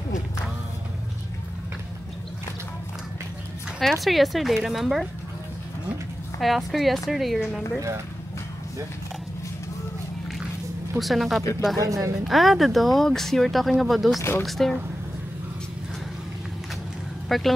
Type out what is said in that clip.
I asked her yesterday, remember? Hmm? I asked her yesterday, you remember? Yeah. Pusa ng kapitbahay namin. Ah, the dogs! You were talking about those dogs there. Park lang.